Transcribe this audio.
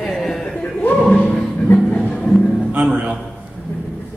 Unreal.